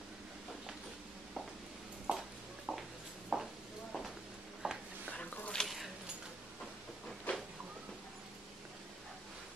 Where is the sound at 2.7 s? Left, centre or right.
Centre.